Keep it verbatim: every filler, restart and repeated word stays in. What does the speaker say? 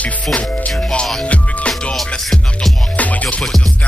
Before you are lyrically dog messing up the hardcore. You put your style.